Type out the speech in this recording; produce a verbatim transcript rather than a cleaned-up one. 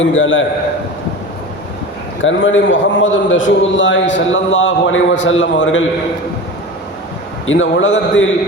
கண்மணி முகம்மது ரசூலுல்லாஹி ஸல்லல்லாஹு அலைஹி வஸல்லம் அவர்கள் இந்த உலகத்தில்.